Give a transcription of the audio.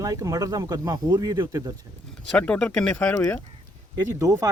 اک مرڈر دا مقدمہ ہور وی ایہدے اتے درج ہے۔ سر، ٹوٹل کنے فائر ہوئے آ؟ ایہہ جی دو۔